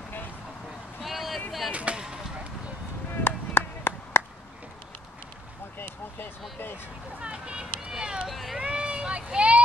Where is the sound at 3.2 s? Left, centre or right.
Left.